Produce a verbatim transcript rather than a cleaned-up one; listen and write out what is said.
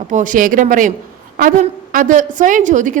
അപ്പോൾ ശേഖരൻ പറയും, അതും അത് സ്വയം ചോദിക്കുന്ന.